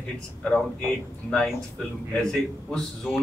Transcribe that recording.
Hits around 8th 9th film, ऐसे उस zone.